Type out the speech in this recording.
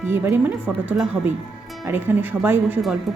বিয়ে বাড়ি মানে ফটো তোলা হবেই। আর এখানে সবাই বসে গল্প।